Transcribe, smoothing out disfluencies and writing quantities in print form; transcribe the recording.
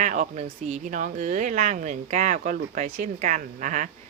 ออก14พี่น้องเอ้ยล่าง19ก็หลุดไปเช่นกันนะคะ